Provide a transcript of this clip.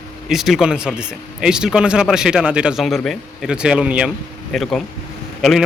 Still condenser দিছে। এই still condenser আবার সেটা না যেটা জং ধরবে, এটা হচ্ছে অ্যালুমিনিয়াম, এরকম অ্যালুমিনিয়াম।